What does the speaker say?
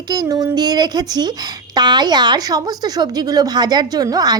নুন দিয়ে রেখেছি, তাই আর সমস্ত সবজিগুলো ভাজার জন্য আর।